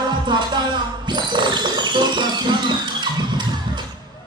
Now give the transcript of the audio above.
Top dollar.